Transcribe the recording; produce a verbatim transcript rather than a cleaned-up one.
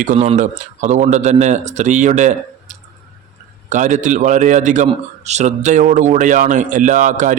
ക്കുന്നുണ്ട്. അതുകൊണ്ട് തന്നെ സ്ത്രീയുടെ കാര്യത്തിൽ വളരെയധികം ശ്രദ്ധയോടുകൂടെയാണ് എല്ലാ കാര്യ.